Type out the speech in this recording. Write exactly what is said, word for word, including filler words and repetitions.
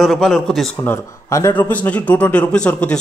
రూపాయల వరకు తీసుకున్నారు. హండ్రెడ్ రూపీస్ నుంచి two twenty rupees వరకు.